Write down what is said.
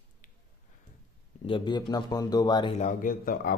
जब भी अपना फ़ोन दो बार हिलाओगे तो आप।